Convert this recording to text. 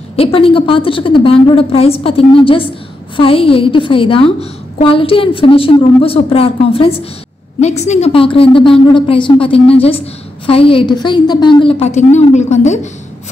இப்போ நீங்கள் பார்த்துட்டு இருக்க இந்த பேங்கிளோட ப்ரைஸ் பார்த்தீங்கன்னா ஜஸ்ட் 585 தான். Quality and finishing ரொம்ப சூப்பராக இருக்கும் ஃப்ரெண்ட்ஸ். நெக்ஸ்ட் நீங்கள் பார்க்குற இந்த பேங்கிளோட ப்ரைஸும் பார்த்தீங்கன்னா ஜஸ்ட் 585. இந்த பேங்கில் பார்த்தீங்கன்னா உங்களுக்கு வந்து